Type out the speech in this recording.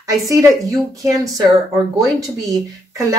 I see that you, Cancer, are going to be